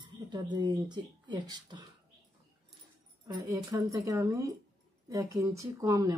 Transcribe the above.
এটা 2 ইঞ্চি এক্সট্রা। এখান থেকে আমি 1 ইঞ্চি কম নেব।